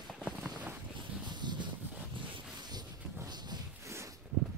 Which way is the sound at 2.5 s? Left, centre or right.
Right.